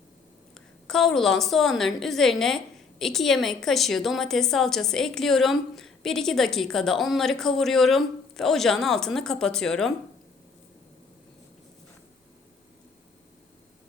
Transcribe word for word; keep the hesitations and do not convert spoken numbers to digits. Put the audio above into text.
Kavrulan soğanların üzerine iki yemek kaşığı domates salçası ekliyorum. bir iki dakikada onları kavuruyorum ve ocağın altını kapatıyorum.